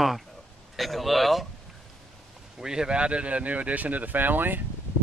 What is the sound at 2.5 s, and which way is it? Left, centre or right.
Speech, centre.